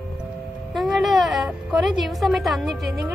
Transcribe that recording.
ഞങ്ങൾ കുറേ ദിവസമായി തന്നിട്ട് നിങ്ങൾ.